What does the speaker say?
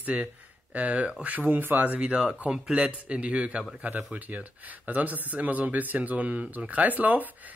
Schwungphase wieder komplett in die Höhe katapultiert. Weil sonst ist es immer so ein bisschen so ein Kreislauf.